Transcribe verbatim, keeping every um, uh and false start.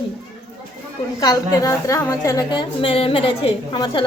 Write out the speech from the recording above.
কালকে রাত্রে আমার ছেলেকে মেরে মেরেছে আমার ছেলে।